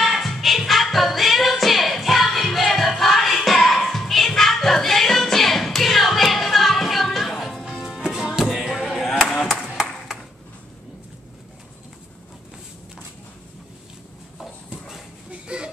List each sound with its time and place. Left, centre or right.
0.0 s music: centre
9.3 s clapping: centre
15.4 s a sound: centre